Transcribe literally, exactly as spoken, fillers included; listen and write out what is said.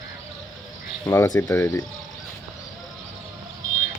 மலம் சீத்த இது.